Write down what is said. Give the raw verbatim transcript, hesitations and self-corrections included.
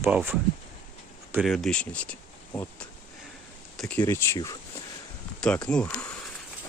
Впав в періодичність. От такий речів. Так, ну.